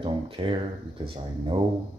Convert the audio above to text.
Don't care because I know.